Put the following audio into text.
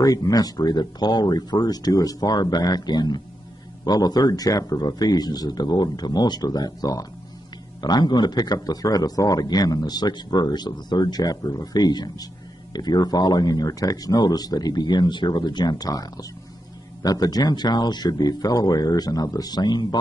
Great mystery that Paul refers to as far back in, well, the third chapter of Ephesians is devoted to most of that thought. But I'm going to pick up the thread of thought again in the sixth verse of the third chapter of Ephesians. If you're following in your text, notice that he begins here with the Gentiles. That the Gentiles should be fellow heirs and of the same